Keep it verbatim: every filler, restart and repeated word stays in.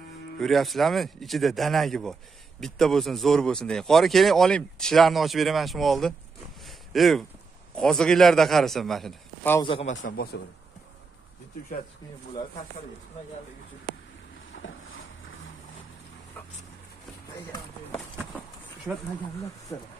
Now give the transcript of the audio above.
Ko'ryapsizlarmi? Ichida danagi bor. Bitta bo'lsin, zo'r bo'lsin degan. Qori keling, oling, tishlarini ochib beraman shu molni. Ey, qozig'inglarda qarasin mana shuni. Pauza qilmasdan bosavering. Bitta ushlatish qiyin bo'ladi, tashqariga chiqmaganligi uchun. Ushlatmaganlar.